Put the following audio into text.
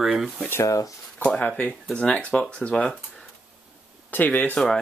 Room, which are quite happy. There's an Xbox as well. TV, it's alright.